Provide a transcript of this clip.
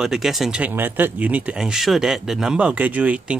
For the guess and check method, you need to ensure that the number of graduating